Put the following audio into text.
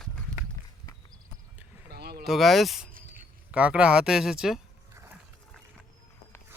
তো গাইস, কাঁকড়া হাতে এসেছে।